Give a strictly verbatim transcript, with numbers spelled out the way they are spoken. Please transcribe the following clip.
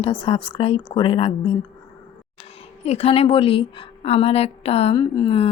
Subscribe করে রাখবেন। এখানে বলি, আমার একটা।